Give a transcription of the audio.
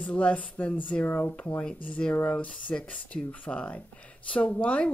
Less than 0.0625. So why